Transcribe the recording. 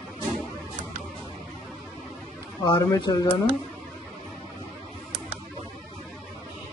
Are में चल जाना।